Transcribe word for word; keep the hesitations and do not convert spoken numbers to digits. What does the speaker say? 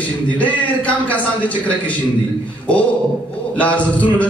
شیندي، ډېر کم کسان دي چې کرکې شیندي. او له ارزښتونو.